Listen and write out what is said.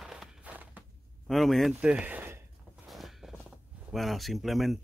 Bueno, mi gente, bueno, simplemente.